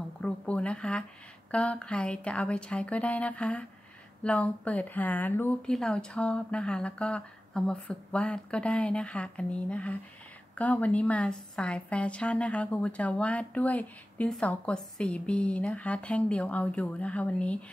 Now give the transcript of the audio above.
ของครูปูนะคะ ก็ใครจะเอาไปใช้ก็ได้นะคะ ลองเปิดหารูปที่เราชอบนะคะ แล้วก็เอามาฝึกวาดก็ได้นะคะ อันนี้นะคะ ก็วันนี้มาสายแฟชั่นนะคะครูปูจะวาดด้วยดินสอกด 4B นะคะ แท่งเดียวเอาอยู่นะคะ วันนี้